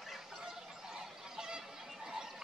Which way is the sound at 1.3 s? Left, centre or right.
Centre.